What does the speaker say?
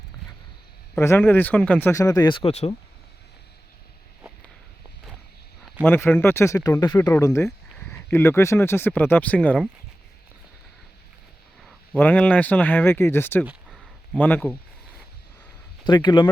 ప్రజెంట్గా తీసుకొని కన్స్ట్రక్షన్ అయితే చేసుకోవచ్చు. మనకి ఫ్రంట్ వచ్చేసి 20 ఫీట్ రోడ్ ఉంది. ఈ లొకేషన్ వచ్చేసి ప్రతాప్ సింగారం, వరంగల్ నేషనల్ హైవేకి జస్ట్ మనకు 3 కిలోమీటర్.